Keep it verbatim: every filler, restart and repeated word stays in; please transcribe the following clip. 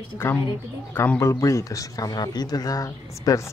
Cam, cam bâlbâită și cam rapidă, dar sper.